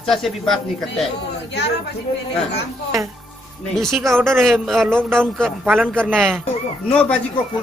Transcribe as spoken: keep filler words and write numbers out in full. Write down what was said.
अच्छा से भी बात नहीं करते हैं। ग्यारह बजे पहले। डी सी का ऑर्डर है, लॉकडाउन का पालन करना है। नौ बजे को।